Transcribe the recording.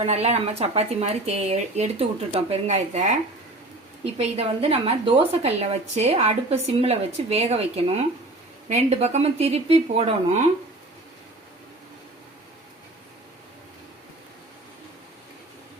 நல்லா நம்ம சப்பாத்தி மாதிரி எடுத்து விட்டுட்டோம் பெருங்காயத்தை. இப்போ இதை வந்து நம்ம தோசைக்கல்ல வச்சு அடுப்பை சிம்மில் வச்சு வேக வைக்கணும். ரெண்டு பக்கமும் திருப்பி போடணும்.